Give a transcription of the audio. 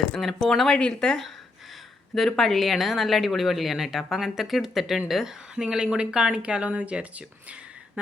അങ്ങനെ പോണ വഴിയിലത്തെ ഇതൊരു പള്ളിയാണ്, നല്ല അടിപൊളി പള്ളിയാണ് കേട്ടോ. അപ്പോൾ അങ്ങനത്തെ ഒക്കെ എടുത്തിട്ടുണ്ട്, നിങ്ങളെയും കൂടി കാണിക്കാമല്ലോ എന്ന് വിചാരിച്ചു.